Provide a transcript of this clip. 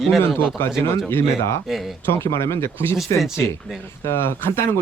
후면 도어까지는 1m. 예. 정확히 말하면 이제 90cm. 네, 그렇습니다. 자, 간단한 거.